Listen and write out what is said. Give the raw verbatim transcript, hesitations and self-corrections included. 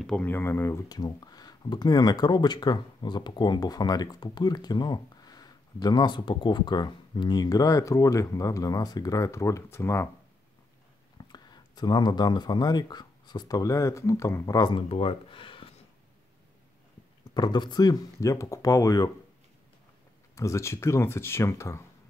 Помню, я, наверное, ее выкинул. Обыкновенная коробочка, запакован был фонарик в пупырке, но для нас упаковка не играет роли, да, для нас играет роль цена. Цена на данный фонарик составляет, ну там разные бывают продавцы. Я покупал ее за четырнадцать с чем-то.